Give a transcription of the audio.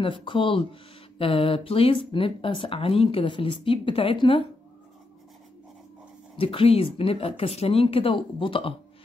في cold place بنبقى سقعانين كده، في ال speed بتاعتنا decrease، بنبقى كسلانين كده وبطئة.